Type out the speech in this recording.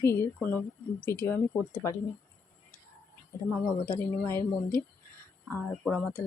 ভিড়, কোনো ভিডিও আমি করতে পারিনি। এটা মা ভবতারিণী মায়ের মন্দির। আর পোড়ামাতা।